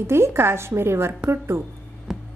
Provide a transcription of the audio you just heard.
ఇది కాశ్మీరీ వర్క్ 2.